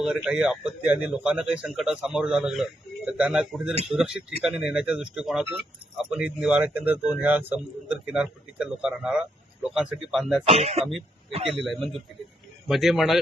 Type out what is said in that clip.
वगैरे काही आपत्ती आली, लोकांना काही संकटाला सामोरं जावं लागलं तर त्यांना कुठेतरी सुरक्षित ठिकाणी नेण्याच्या दृष्टिकोनातून आपण ही निवारा केंद्र दोन ह्या समुद्र किनारपट्टीच्या लोकांसाठी बांधण्याचं एक आम्ही हे केलेलं आहे, मंजूर केलेलं आहे. मध्ये म्हणा.